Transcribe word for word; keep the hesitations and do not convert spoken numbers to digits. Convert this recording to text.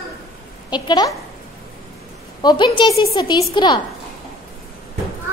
ఎక్కడ ఓపెన్ చేసి ఇస్తా, తీసుకురా.